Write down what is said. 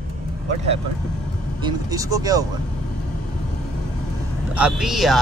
What happened? इसको क्या हुआ? तो अभी यार।